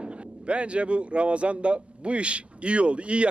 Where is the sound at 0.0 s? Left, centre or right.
Right.